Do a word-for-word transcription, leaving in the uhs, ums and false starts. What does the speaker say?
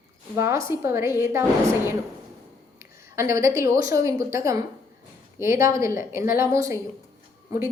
வாசிப்பவரை ஏதாவது செய்யணும். அந்த விதத்தில் ஓஷோவின் புத்தகம் ஏதாவது இல்லை, என்னெல்லாமோ செய்யும்.